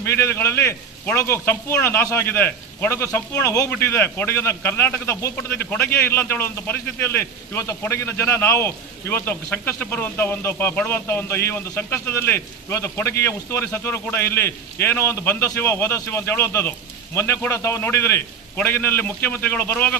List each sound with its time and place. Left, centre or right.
0.0 s a man's voice: left
3.8 s a man's voice: left
13.7 s a man's voice: left